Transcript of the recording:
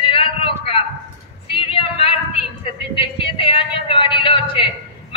General Roca. Silvia Martín, 67 años, de Bariloche.